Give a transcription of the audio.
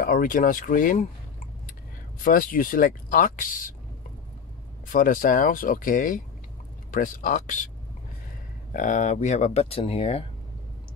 Original screen. First you select aux for the sounds. Okay, press aux. We have a button here.